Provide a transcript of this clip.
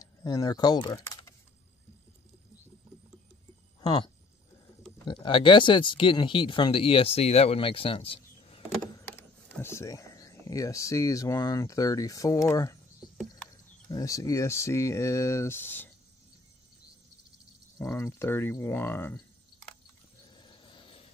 And they're colder. Huh. I guess it's getting heat from the ESC. That would make sense. Let's see. ESC is 134. This ESC is 131.